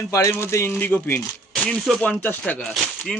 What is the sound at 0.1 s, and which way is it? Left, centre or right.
Speech, left.